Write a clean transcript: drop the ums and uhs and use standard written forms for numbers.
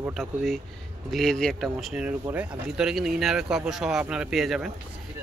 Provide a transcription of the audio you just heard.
কাপড়টা খুবই গ্লেজি একটা মসলিনের উপরে, আর ভিতরে কিন্তু ইনারের কাপড় সহ আপনারা পেয়ে যাবেন।